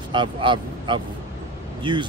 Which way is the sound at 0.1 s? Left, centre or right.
Centre.